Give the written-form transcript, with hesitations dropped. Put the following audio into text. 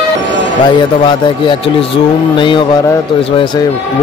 भाई ये तो बात है कि एक्चुअली जूम नहीं हो पा रहा है, तो इस वजह से।